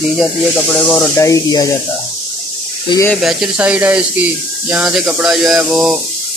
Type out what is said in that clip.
दी जाती है कपड़े को और डाई किया जाता है। तो ये बैचर साइड है इसकी, यहाँ से कपड़ा जो है वो।